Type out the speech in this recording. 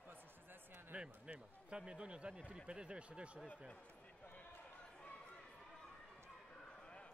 Posle 61 nema. Nema. Sad mi je donio zadnje 3, 59, 60, 61.